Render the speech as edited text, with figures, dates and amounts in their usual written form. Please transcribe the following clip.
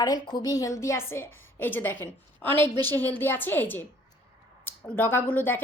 পারেন, খুবই হেলদি আছে। এই যে দেখেন অনেক বেশি হেলদি আছে। এই যে ডগাগুলো দেখেন।